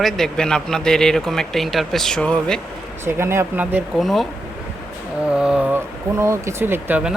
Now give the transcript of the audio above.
দেখবেন আপনাদের এরকম একটা ইন্টারফেস শো হবে। সেখানে আপনাদের কোনো কিছু লিখতে হবে না।